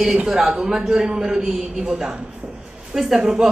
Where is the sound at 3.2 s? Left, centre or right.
Centre.